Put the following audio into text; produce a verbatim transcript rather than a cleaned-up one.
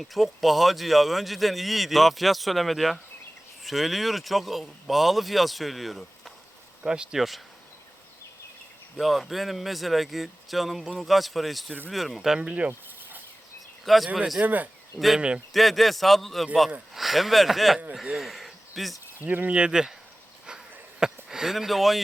Çok bahacı ya. Önceden iyiydi. Daha fiyat söylemedi ya. Söylüyoruz, çok pahalı fiyat söylüyorum. Kaç diyor? Ya benim mesela ki canım bunu kaç para istiyor biliyor musun? Ben biliyorum. Deme Kaç para istiyor? deme. De, Demeyeyim. De de sad bak Deme. Enver de. Deme deme. Biz yirmi yedi. Benim de on.